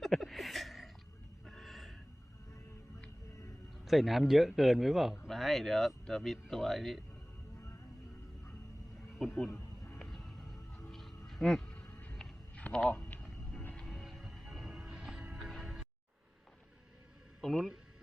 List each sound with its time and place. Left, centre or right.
0.0 s a sound: centre
1.5 s gasp: centre
3.8 s speech: centre
9.1 s speech: centre
10.1 s music: centre
11.7 s music: left
12.5 s a sound: centre
13.6 s music: left
13.8 s music: centre
17.4 s a sound: centre